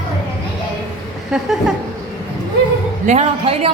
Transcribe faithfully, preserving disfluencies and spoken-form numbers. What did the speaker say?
લેહણો ખાઈ લ્યો.